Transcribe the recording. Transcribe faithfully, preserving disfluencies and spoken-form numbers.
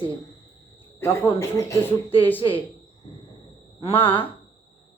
তখন ছুটতে ছুটতে এসে মা।